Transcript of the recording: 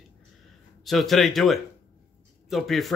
So today, do it. Don't be afraid.